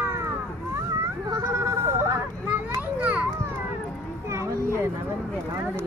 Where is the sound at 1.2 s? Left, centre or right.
Right.